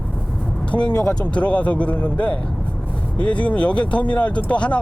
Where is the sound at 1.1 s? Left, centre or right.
Left.